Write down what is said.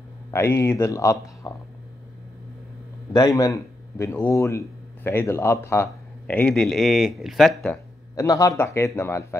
عيد الأضحى. دايما بنقول في عيد الأضحى عيد الايه؟ الفتة. النهاردة حكايتنا مع الفتة.